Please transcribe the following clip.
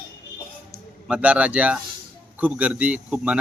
मतदार राजा, खूप गर्दी, खूप मना.